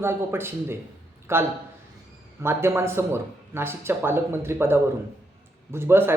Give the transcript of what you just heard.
कुणाल पोपट शिंदे काल माध्यमांसमोर नाशिकच्या पालकमंत्रीपदावरून भुजबळ साहेब.